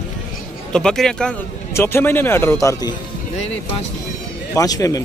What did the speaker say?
तो बकरियां कहाँ चौथे महीने में अडर उतारती हैं? नहीं, पाँचवें में।